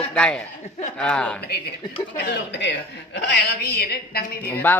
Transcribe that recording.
ได้ ได้เด็ด ลุกได้ เอ้ย เราพี่นั่งนี่ดี บ่า